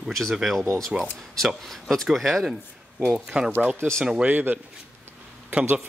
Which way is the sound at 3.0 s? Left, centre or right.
Centre.